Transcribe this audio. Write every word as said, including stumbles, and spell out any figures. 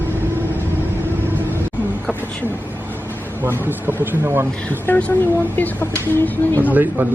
Mm, cappuccino. One piece cappuccino, one piece. There is only one piece cappuccino. Is not enough. But, late, but.